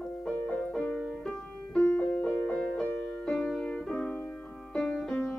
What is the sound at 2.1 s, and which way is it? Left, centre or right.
Music, left.